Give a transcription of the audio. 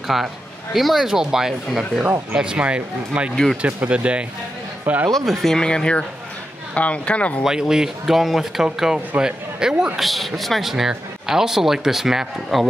You might as well buy it from the barrel. That's my goo tip of the day. But I love the theming in here. Kind of lightly going with cocoa, but it works. It's nice in here. I also like this map a